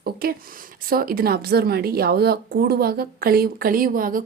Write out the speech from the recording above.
Okay, so ಇದನ್ನು observe ಮಾಡಿ. ಯಾವ ಕೂಡುವಾಗ ಕಳೆಯುವಾಗ.